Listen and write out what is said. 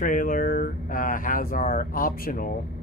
Trailer has our optional